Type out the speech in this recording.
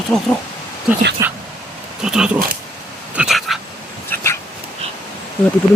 Tro, tro. Tro, tro, tro. Tro, tro, tro. Tro, tro, tro. Satang. Lapit pa.